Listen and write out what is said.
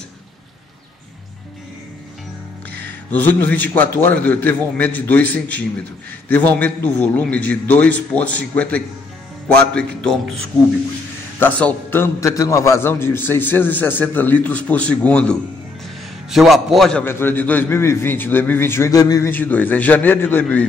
Nos últimos 24 horas, teve um aumento de 2 centímetros. Teve um aumento do volume de 2,54 hectômetros cúbicos. Está saltando, está tendo uma vazão de 660 litros por segundo. Seu aporte, aventura, de 2020, 2021 e 2022. Em janeiro de 2020,